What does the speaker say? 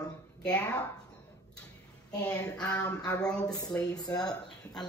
Gap. And I rolled the sleeves up. I